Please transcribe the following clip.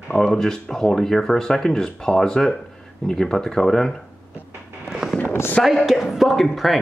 I'll just hold it here for a second, just pause it, and you can put the code in. Psych, get fucking pranked.